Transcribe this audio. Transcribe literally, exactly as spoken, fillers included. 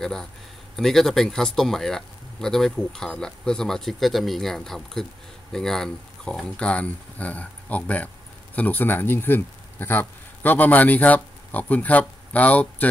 ก็ได้ อันนี้ก็จะเป็น customize ละก็จะไม่ผูกขาดละเพื่อสมาชิกก็จะมีงานทำขึ้นในงานของการ ออกแบบสนุกสนานยิ่งขึ้นนะครับ ก็ประมาณนี้ครับ ขอบคุณครับ แล้วเจอ